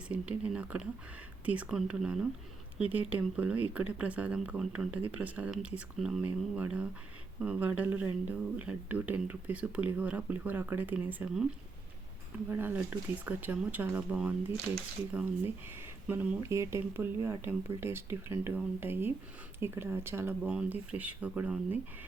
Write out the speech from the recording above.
అంటే నేను అక్కడ తీసుకుంటున్నాను. ఇదే టెంపుల్. ఇక్కడే ప్రసాదం కౌంటర్ ఉంటుంది. ప్రసాదం తీసుకున్నాం మేము. వడలు 2, లడ్డు 10 రూపీస్, పులిహోర అక్కడే తినేసాము. వడ లడ్డు తీసుకొచ్చాము. చాలా బాగుంది, టేస్టీగా ఉంది. మనము ఏ టెంపుల్ ఆ టెంపుల్ టేస్ట్ డిఫరెంట్గా ఉంటాయి. ఇక్కడ చాలా బాగుంది, ఫ్రెష్గా కూడా ఉంది.